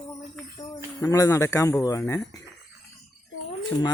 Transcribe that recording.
നമ്മൾ നടക്കാൻ പോവാണ്. ചുമ്മാ.